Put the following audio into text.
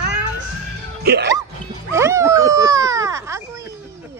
Ew, ugly.